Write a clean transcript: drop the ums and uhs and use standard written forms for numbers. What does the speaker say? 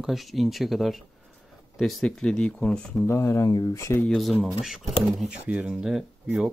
Kaç inçe kadar desteklediği konusunda herhangi bir şey yazılmamış. Kutunun hiçbir yerinde yok.